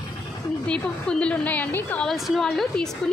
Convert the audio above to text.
దీపపు కుందులు ఉన్నాయండి. కావాల్సిన వాళ్ళు తీసుకుని.